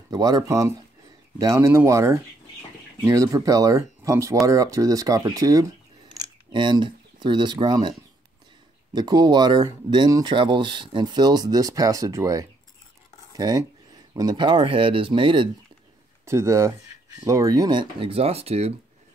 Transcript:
The water pump down in the water near the propeller pumps water up through this copper tube and through this grommet. The cool water then travels and fills this passageway. Okay? When the powerhead is mated to the lower unit exhaust tube,